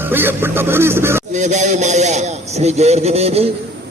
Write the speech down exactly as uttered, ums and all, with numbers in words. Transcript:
പ്രിയപ്പെട്ട പോലീസ് നേതാവുമായ Shri George baby.